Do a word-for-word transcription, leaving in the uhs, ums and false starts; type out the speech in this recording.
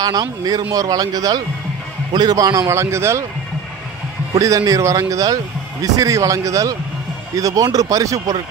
தானம், நீர்மோர் வழங்குதல், குளிர்பானம் வழங்குதல், குடிதண்ணீர் வழங்குதல், விசிறி வழங்குதல், இது போன்று பரிசு பொருட்கள்.